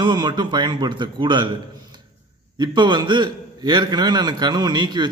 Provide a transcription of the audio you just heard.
மட்டும் பயன்படுத்தக்கூடாது. இப்போ வந்து ஏற்கனவே நான் கணுவை நீக்கி.